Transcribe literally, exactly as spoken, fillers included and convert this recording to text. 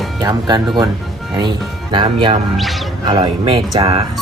ยำกันทุกคน อันนี้น้ำยำอร่อยแม่จ๋า